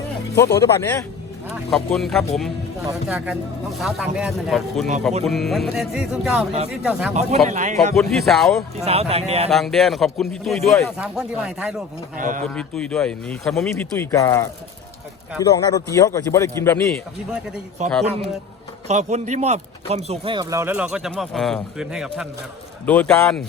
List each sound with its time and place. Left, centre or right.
0.3 s a man's voice: centre
1.7 s speech: centre
7.1 s a man's voice: right
7.9 s speech: centre
8.7 s a man's voice: right
9.5 s speech: centre
12.1 s speech: right
12.5 s a man's voice: centre
17.8 s a man's voice: right; by 23.4 s centre